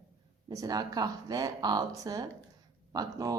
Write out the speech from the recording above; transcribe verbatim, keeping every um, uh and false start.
Mesela kahve altı. Bak ne oldu?